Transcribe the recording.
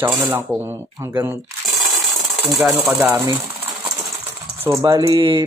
Ko na lang kung gaano kadami. So bali